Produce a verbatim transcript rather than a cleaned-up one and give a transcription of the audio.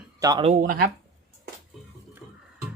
เจาะรูนะครับ